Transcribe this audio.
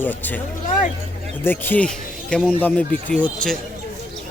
যাচ্ছে। দেখি কেমন দামে বিক্রি হচ্ছে।